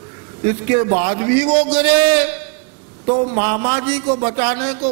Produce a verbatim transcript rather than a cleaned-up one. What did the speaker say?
इसके बाद भी वो गिरे तो मामा जी को बचाने को।